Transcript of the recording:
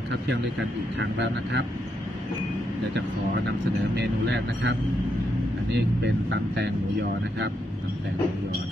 ข้าวเที่ยงด้วยกันอีกครั้งแล้วนะครับ เดี๋ยวจะขอนำเสนอเมนูแรกนะครับ อันนี้เป็นตำแตงหมูยอนะครับตำแตงหมูยอ